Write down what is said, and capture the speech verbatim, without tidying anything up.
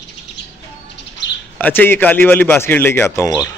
अच्छा ये काली वाली बास्केट लेके आता हूँ। और।